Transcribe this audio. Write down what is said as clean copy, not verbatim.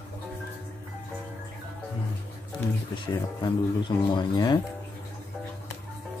Ini kita siapkan dulu semuanya.